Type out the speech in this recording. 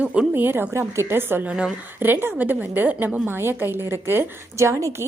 உண்மையை ரகுராம் கிட்ட சொல்லணும். ரெண்டாவது வந்து நம்ம மாயா கையில் இருக்கு. ஜானகி.